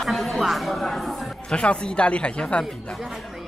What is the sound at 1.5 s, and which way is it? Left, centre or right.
Speech, left.